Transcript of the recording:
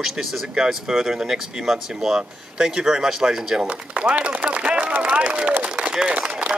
Push this as it goes further in the next few months in Wyong. Thank you very much, ladies and gentlemen. Wait till September, mate. Thank you. Yes.